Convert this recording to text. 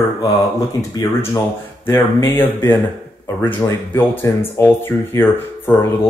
Looking to be original, there may have been originally built-ins all through here for a little